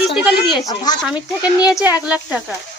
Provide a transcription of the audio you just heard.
কিস্তি খালি দিয়েছে, স্বামীর থেকে নিয়েছে 1 লাখ টাকা।